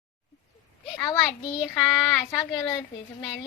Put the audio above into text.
สวัสดีค่ะ ช่องเจริญศรีสแมน